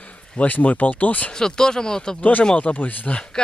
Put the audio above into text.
Восьмой полтос. Что, тоже молотобоец? Тоже молотобоец, да.